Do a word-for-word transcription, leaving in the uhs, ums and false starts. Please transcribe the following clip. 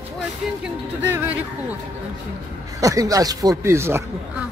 Oh, I thinking today very hot. I'm thinking. I ask for pizza.